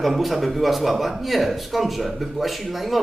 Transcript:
Bambusa by była słaba? Nie, skądże? By była silna i mocna.